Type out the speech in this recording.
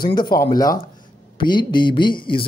Using the formula PdB is